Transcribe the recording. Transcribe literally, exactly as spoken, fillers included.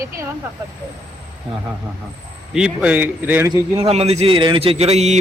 അവൻ കപ്പെടുത്തത്. ആ ഹാ ഹാ ഹാ ഈ ഏ, രേണു ചേച്ചിനെ സംബന്ധിച്ച് രേണു ചേച്ചിയുടെ ഈ.